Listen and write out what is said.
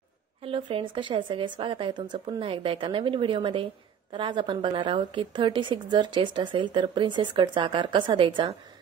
Hello friends, कसे आहे सगळे? स्वागत आहे तुमचं पुन्हा एकदा एका नवीन व्हिडिओमध्ये. तर आज आपण बघणार आहोत की 36 जर चेस्ट असेल तर प्रिन्सेस कटचा आकार कसा द्यायचा.